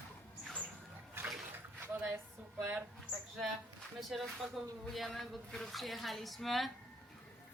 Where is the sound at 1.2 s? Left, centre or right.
Right.